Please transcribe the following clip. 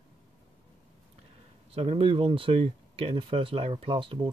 So I'm going to move on to getting the first layer of plasterboard.